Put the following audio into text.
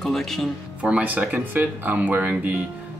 Collection. For my second fit, I'm wearing the